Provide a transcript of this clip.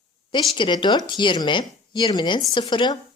5 kere 4 20. 20'nin sıfırı.